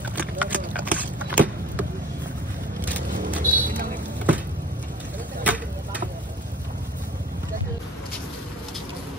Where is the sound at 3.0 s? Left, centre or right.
Right.